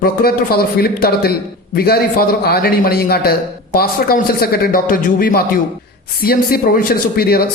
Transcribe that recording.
Procurator father Philip Thadathil, വികാരി father Antony Maniyangattu, pastor council secretary doctor Juby Mathew, CMC provincial superior.